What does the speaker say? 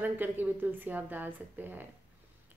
करके भी तुलसी आप डाल सकते हैं।